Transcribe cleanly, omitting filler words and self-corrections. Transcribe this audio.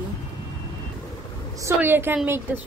Sorry, I can't make this.